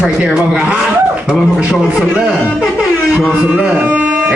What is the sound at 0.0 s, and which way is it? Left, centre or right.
A man's voice, centre.